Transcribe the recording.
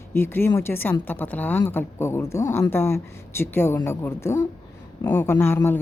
ఈ క్రీమ్ వచ్చేసి అంత పతలాగా కలుపుకోకూడదు, అంత చిక్కగా ఉండకూడదు, ఒక నార్మల్గా.